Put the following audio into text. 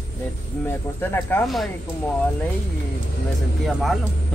Me acosté en la cama y como a ley me sentía malo.